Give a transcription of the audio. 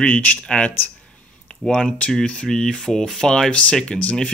Reached at 1, 2, 3, 4, 5 seconds. And if